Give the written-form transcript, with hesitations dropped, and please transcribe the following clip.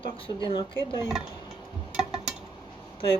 Так сюди накидаю. Та й